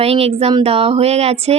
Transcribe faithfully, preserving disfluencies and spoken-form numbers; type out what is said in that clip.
Drawing exam দেওয়া হয়ে গেছে।